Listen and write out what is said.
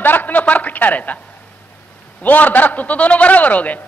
दरख्त में फर्क क्या रहता? वो और दरख्त तो दोनों बराबर हो गए।